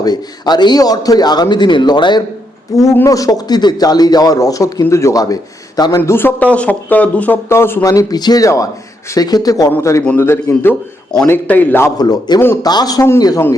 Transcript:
আর এই অর্থই আগামী দিনে লড়াইয়ের পূর্ণ শক্তিতে চালিয়ে যাওয়ার রসদ কিন্তু যোগাবে। তার মানে 2 সপ্তাহ শুনানি পিছিয়ে যাওয়া, সেক্ষেত্রে কর্মচারী বন্ধুদের কিন্তু অনেকটাই লাভ হলো। এবং তার সঙ্গে সঙ্গে।